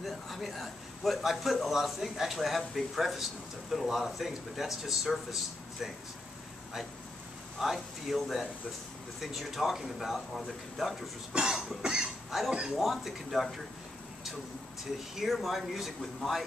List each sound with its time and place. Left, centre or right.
0.0 s a man's voice: centre
7.5 s a man's voice: centre
11.3 s cough: centre
12.7 s a man's voice: centre
15.3 s a man's voice: centre